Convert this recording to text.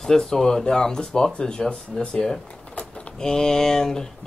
This box is just this here, and